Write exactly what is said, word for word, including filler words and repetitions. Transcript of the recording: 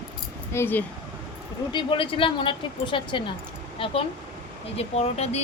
এই যে রুটি বলেছিলাম, ওনার ঠিক পোষাচ্ছে না, এখন এই যে পরোটা দিয়ে।